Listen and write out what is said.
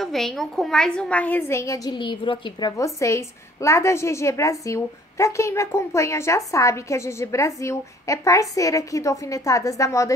Eu venho com mais uma resenha de livro aqui pra vocês, lá da GG Brasil. Pra quem me acompanha já sabe que a GG Brasil é parceira aqui do Alfinetadas da Moda.